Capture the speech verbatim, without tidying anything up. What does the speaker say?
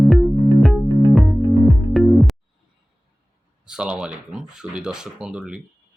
আসসালামু আলাইকুম সুধী দর্শক মণ্ডলী।